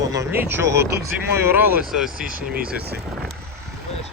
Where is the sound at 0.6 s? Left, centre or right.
Right.